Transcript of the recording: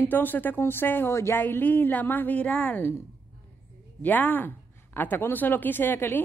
Entonces te aconsejo, Yailin, la más viral. Ya. ¿Hasta cuándo se lo quise, Jacqueline?